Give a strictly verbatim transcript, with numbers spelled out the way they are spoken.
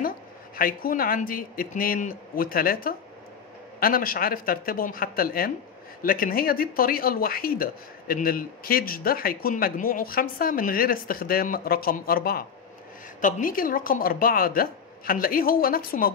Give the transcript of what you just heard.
هيكون عندي اتنين وتلاتة، أنا مش عارف ترتيبهم حتى الآن، لكن هي دي الطريقة الوحيدة إن ال cage ده هيكون مجموعة خمسة من غير استخدام رقم أربعة. طب نيجي لرقم أربعة ده، هنلاقيه هو نفسه موجود.